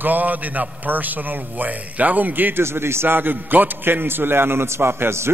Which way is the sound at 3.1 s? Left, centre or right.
Right.